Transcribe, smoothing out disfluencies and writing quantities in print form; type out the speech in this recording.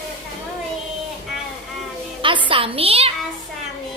As-Sami'. As-Sami.